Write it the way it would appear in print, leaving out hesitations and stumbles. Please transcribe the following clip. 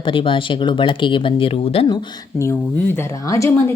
ಪರಿಭಾಷೆಗಳು ಬಳಕೆಗೆ ಬಂದಿರುವುದನ್ನು ನೀವು ವಿವಿಧ ರಾಜಮನೆ.